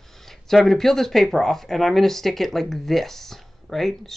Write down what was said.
So I'm going to peel this paper off and I'm going to stick it like this, right?